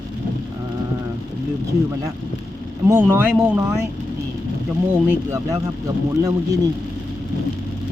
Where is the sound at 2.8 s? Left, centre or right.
Centre.